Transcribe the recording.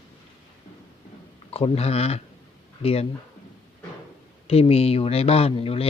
ค้นหาเหรียญ ที่มีอยู่ในบ้านอยู่แล